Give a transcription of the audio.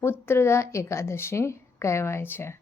પુત્રદા એકાદશી કહેવાય છે.